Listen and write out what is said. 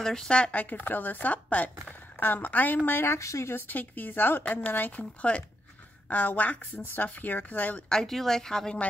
Another set, I could fill this up, but I might actually just take these out and then I can put wax and stuff here, because I do like having my